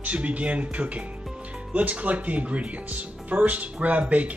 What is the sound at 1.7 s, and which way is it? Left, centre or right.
Speech, right.